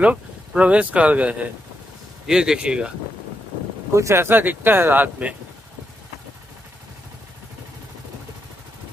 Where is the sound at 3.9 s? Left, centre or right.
Right.